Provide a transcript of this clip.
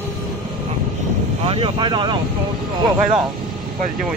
啊，你有拍到，让我收。我有拍到，快点借我。